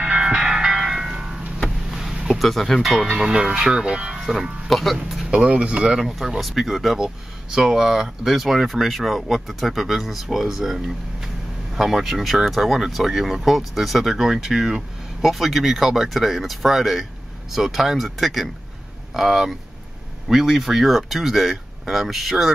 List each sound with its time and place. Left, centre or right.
0.0 s music: centre
1.9 s a sound: centre
2.2 s speech: centre
3.3 s speech: centre
4.3 s speech: centre
5.3 s speech: centre
5.9 s speech: centre